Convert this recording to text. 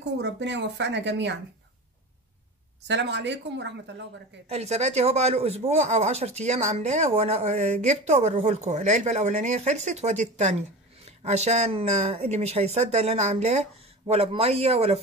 وربنا يوفقنا جميعا. السلام عليكم ورحمة الله وبركاته. الزبادي هو بقى له أسبوع أو 10 أيام عاملاه، وأنا جبته واوريه لكم. العلبة الأولانية خلصت وادي التانية، عشان اللي مش هيصدق اللي أنا عاملاه، ولا بميه ولا.